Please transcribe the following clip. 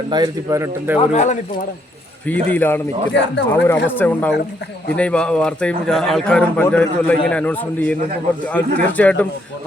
2018-ന്റെ ഒരു ഭീതിയിലാണ് നിൽക്കുന്നത്. ആ ഒരു അവസ്ഥ ഉണ്ടാവും. പിന്നെ ഈ വാർത്തയും ആൾക്കാരും പഞ്ചായത്തും എല്ലാം ഇങ്ങനെ അനൗൺസ്മെൻറ്റ് ചെയ്യുന്നു. തീർച്ചയായിട്ടും.